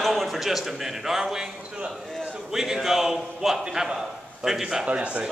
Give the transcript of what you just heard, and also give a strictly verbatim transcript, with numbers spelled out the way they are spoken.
Going for just a minute, are we? We can go, what? fifty-five. fifty-five. thirty seconds.